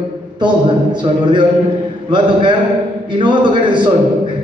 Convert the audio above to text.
Toda su acordeón, va a tocar y no va a tocar en sol.